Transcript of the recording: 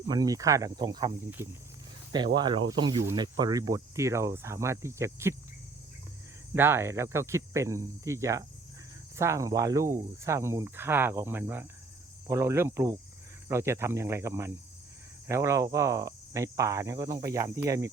มันมีค่าดั่งทองคำจริง ๆ แต่ว่าเราต้องอยู่ในบริบทที่เราสามารถที่จะคิด ได้แล้วก็คิดเป็นที่จะ สร้าง value สร้างมูลค่าของมันว่า พอเราเริ่มปลูกเราจะทำอย่างไรกับมัน แล้วเราก็ในป่าเนี่ยก็ต้องพยายามที่ให้มี